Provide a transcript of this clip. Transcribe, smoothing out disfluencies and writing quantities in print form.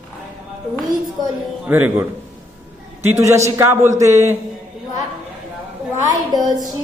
Who is calling? Very good. ती तुझ्याशी का बोलते? Why does she